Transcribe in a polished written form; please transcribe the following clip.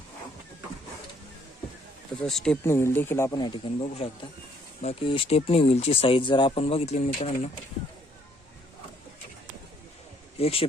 तसंच stepney wheel देखील आपण या ठिकाणी बघू शकता. बाकी स्टेपनी व्हीलची साईज जर आपण बघितली मित्रांनो, 100.